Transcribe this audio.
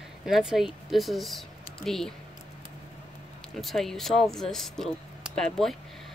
And that's how you solve this little bad boy.